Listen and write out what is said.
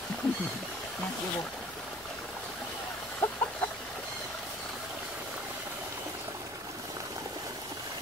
มักอยู่บ่